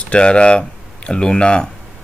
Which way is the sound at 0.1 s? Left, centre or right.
Centre.